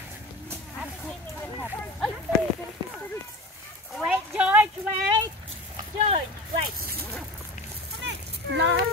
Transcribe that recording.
Ate Kimmy will help. Ay, wait, George, wait. George, wait.